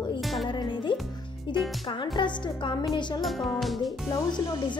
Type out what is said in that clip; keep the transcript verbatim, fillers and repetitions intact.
ఈ కలర్ అనేది. ఇది కాంట్రాస్ట్ కాంబినేషన్లో బాగుంది. బ్లౌజ్లో డిజైన్.